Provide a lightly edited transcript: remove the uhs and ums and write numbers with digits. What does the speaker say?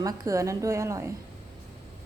มะเขือนั้นด้วยอร่อย